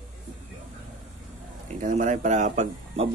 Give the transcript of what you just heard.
Kain ka ng marami para pag